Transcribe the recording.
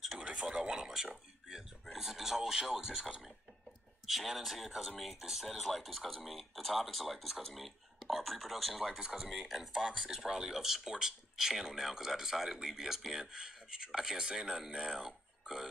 Do what the fuck I want on my show. This whole show exists because of me. Shannon's here because of me. This set is like this because of me. The topics are like this because of me. Our pre-production is like this because of me. And Fox is probably a sports channel now because I decided to leave ESPN. That's true. I can't say nothing now because.